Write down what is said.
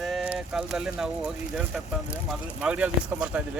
ಕಾಲದಲ್ಲಿ ನಾವು ಹೋಗಿ ಇದ್ರಲ್ಲಿ ತರ್ತಾ ಇದ್ವಿ, ಮಾಗಡಿಯಲ್ಲಿ ಇಸ್ಕೊಂಡ್ ಬರ್ತಾ ಇದ್ವಿ.